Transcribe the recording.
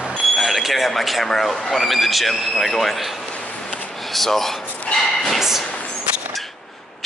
All right, I can't have my camera out when I'm in the gym when I go in. So, peace.